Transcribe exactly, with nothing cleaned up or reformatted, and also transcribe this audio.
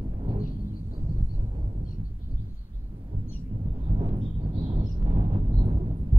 (no speech)